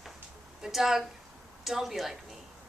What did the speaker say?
But Doug, don't be like me.